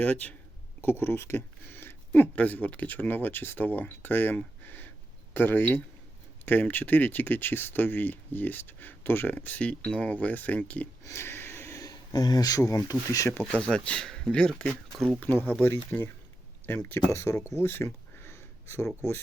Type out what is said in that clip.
5 кукурузки. Ну, розвертки чорнова, чистова, КМ3, КМ4, тільки чистові є. Тоже всі новесенькі. Що вам тут ще показати? Лерки крупногабаритні. М типа 48, 48.